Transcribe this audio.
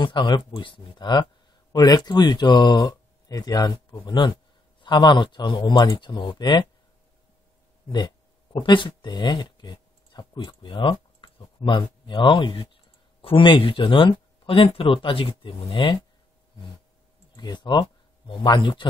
영상을 보고 있습니다. 오늘 active user에 대한 부분은 45,000, 52,500, 네, 곱했을 때 이렇게 잡고 있고요. 그래서 9만 명, 구매 유저는 퍼센트로 따지기 때문에 여기에서 뭐 16,000.